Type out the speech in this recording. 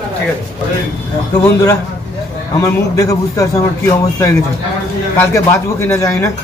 ঠিক আছে। তো বন্ধুরা, আমার মুখ দেখে বুঝতে পারছো আমার কি অবস্থা হয়ে গেছে। কালকে বাঁচবো কিনা জানি না।